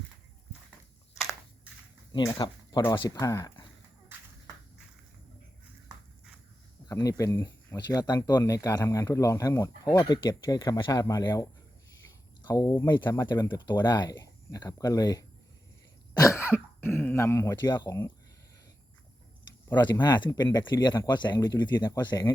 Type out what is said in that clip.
นี่นะครับพด15ครับนี่เป็นหัวเชื้อตั้งต้นในการทำงานทดลองทั้งหมด เพราะว่าไปเก็บเชื้อธรรมชาติมาแล้ว เขาไม่สามารถเจริญเติบโตได้นะครับ ก็เลย นำหัวเชื้อของพด15ซึ่งเป็นแบคทีเรียสังเคราะห์แสงหรือจุลินทรีย์สังเคราะห์แสง